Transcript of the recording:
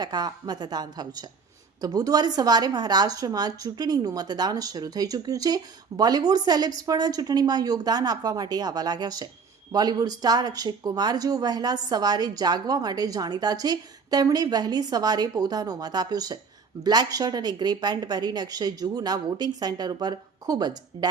મતદાન થયું છે. તો બુધવારે સવારે મહારાષ્ટ્રમાં ચૂંટણીનું મતદાન શરૂ થઈ ચૂક્યું છે. બોલિવૂડ સેલેબ્સ પણ ચૂંટણીમાં યોગદાન આપવા માટે આવવા લાગ્યા છે. બોલિવૂડ સ્ટાર અક્ષય કુમાર, જેઓ વહેલા સવારે જાગવા માટે જાણીતા છે, તેમણે વહેલી સવારે પોતાનો મત આપ્યો છે. બ્લેક શર્ટ અને ગ્રે પેન્ટ પહેરીને અક્ષય જુહુના વોટિંગ સેન્ટર ઉપર ખૂબ જ.